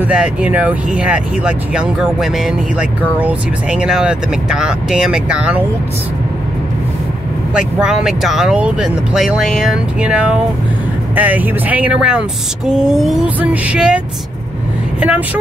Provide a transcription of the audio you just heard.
That, you know, he liked younger women. He liked girls. He was hanging out at the damn McDonald's. Like Ronald McDonald in the Playland, you know. He was hanging around schools and shit. And I'm sure